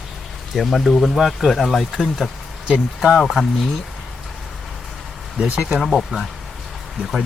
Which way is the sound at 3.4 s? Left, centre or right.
Centre.